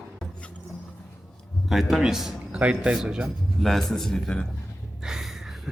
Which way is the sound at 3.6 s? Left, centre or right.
Centre.